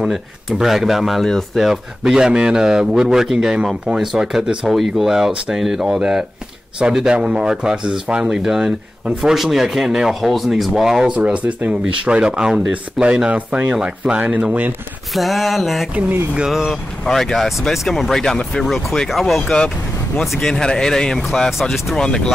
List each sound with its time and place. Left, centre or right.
0.0 s speech: centre
11.1 s speech: right
15.1 s speech: centre
17.0 s speech: centre
18.6 s speech: centre
19.4 s speech: centre
21.5 s speech: centre
21.9 s speech: centre